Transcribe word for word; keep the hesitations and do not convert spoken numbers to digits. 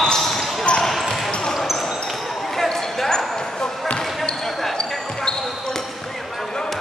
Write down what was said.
You can't do that. The referee can't do that. You can't go back to the court.